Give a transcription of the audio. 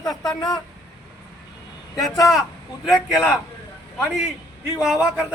असताना त्याचा उद्रेक केला आणि ही वाहवा करत.